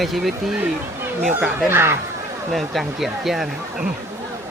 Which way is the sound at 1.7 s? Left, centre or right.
Right.